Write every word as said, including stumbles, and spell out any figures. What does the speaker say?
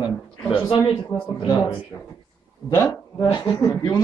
Так что заметит на сто тринадцать. Да? Да. И у